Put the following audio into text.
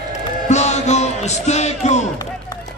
Blago Stecco.